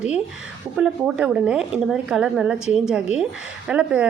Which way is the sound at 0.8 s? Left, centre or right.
Centre.